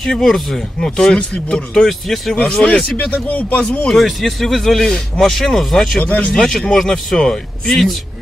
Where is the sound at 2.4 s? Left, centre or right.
Centre.